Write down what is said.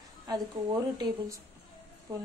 அதுக்கு 1 table spoon.